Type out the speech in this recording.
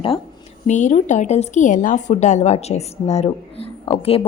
మీరు టర్టిల్స్కి ఎలా ఫుడ్ అలవాటు చేస్తున్నారు? ఒకే.